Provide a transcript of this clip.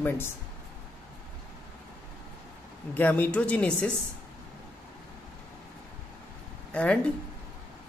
Gametogenesis and